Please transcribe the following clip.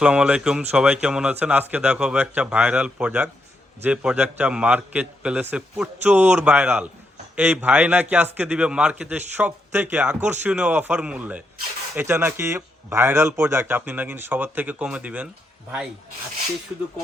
আসসালামু আলাইকুম, সবাই কেমন আছেন? আজকে দেখাবো একটা ভাইরাল প্রোডাক্ট, যে প্রোডাক্টটা মার্কেট প্লেসে প্রচুর ভাইরাল। এই ভাই নাকি আজকে দিবে মার্কেটে সব থেকে আকর্ষণীয় অফার মূল্যে। এটা নাকি ভাইরাল প্রোডাক্ট, আপনি নাকি সবার থেকে কমে দিবেন। ভাই, আজকে শুধু।